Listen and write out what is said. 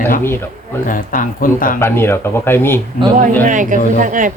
ใครมีดอกมัน ก็ต่างคนต่าง ปานนี้เราก็บ่ใครมี ว่าง่ายๆก็คือทางอ้าย